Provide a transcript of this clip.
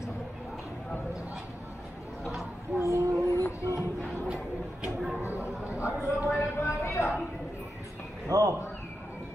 No.